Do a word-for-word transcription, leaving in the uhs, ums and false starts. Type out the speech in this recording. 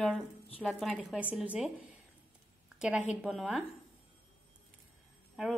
চোলাত বনাই দেখুৱাইছিলোঁ যে কেৰাহীত বনোৱা। আৰু।